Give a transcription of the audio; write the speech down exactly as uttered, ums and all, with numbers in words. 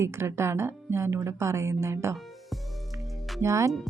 സീക്രട്ടാണ് ഞാനിവിടെ പറയുന്നത് കേട്ടോ. ഞാൻ.